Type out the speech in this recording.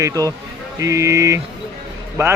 તો એ 12.